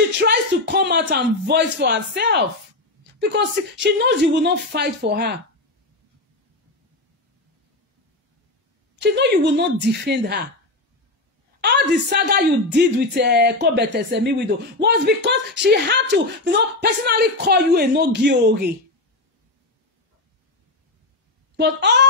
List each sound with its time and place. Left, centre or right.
0.2 s a woman's voice: right
8.9 s a woman's voice: right
11.6 s a woman's voice: right
21.5 s a woman's voice: right